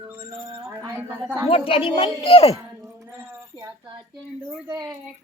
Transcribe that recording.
मोठ्यानी म्हण की. त्याचा चेंडू गे.